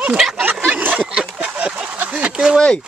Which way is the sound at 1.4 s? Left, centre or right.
Right.